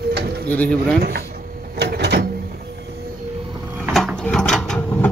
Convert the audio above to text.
ये देखिए फ्रेंड्स।